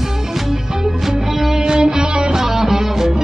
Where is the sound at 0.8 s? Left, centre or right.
Centre.